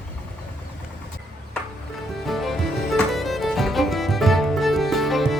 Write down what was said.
(no speech)